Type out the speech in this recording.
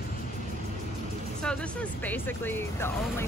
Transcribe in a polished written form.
So this is basically the only